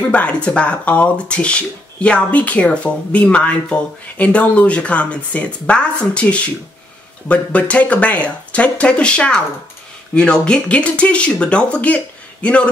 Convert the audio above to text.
Everybody to buy up all the tissue. Y'all be careful, be mindful, and don't lose your common sense. Buy some tissue, but take a bath, take a shower. You know, get the tissue, but don't forget, you know,